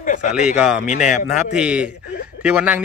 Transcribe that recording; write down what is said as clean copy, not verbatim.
สาลี่ก็มีแหนบนะครับที่ว่านั่ง